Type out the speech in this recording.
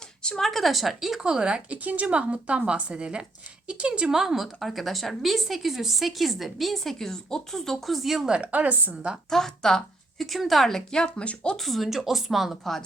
Şimdi arkadaşlar ilk olarak 2. Mahmut'tan bahsedelim. 2. Mahmut arkadaşlar 1808'de 1839 yılları arasında tahtta hükümdarlık yapmış 30. Osmanlı padişahı.